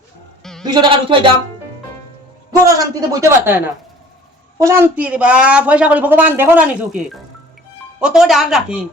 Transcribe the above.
200 টাকা রুজ পাইতাম। ঘরো শান্তিতে বইতে পারতায় না। অশান্তি রে বা, পয়সা কড়ি ভগবান দেখো না নি চউখে। অত ডাক ডাকি।